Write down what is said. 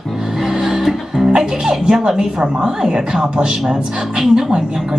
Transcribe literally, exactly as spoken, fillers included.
And you can't yell at me for my accomplishments. I know I'm younger.